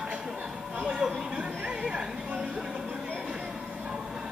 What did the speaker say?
I'm like, yo, can you do this? Yeah. And you're gonna do this in a completely different.